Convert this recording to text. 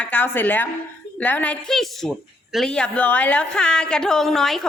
กาวเสร็จแล้ว แล้วในที่สุดเรียบร้อยแล้วค่ะ กระทงน้อยของ